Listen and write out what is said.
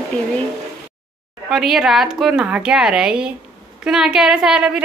TV. और ये रात को नहा के आ रहा है, ये क्यों नहा के आ रहा है साहिल अभी?